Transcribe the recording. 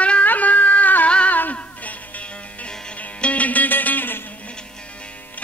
Aman.